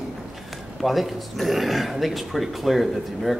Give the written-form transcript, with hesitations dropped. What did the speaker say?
Well, I think it's pretty clear that the American